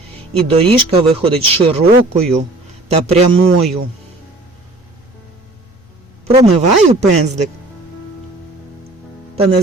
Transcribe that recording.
І доріжка виходить широкою та прямою. Промиваю пензлик та не